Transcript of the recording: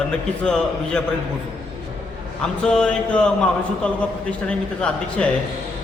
नक्कीच विजयापर्यंत पोहोचू. आमचं एक महाबळेश्वर तालुका प्रतिष्ठान आहे, मी त्याचा अध्यक्ष आहे.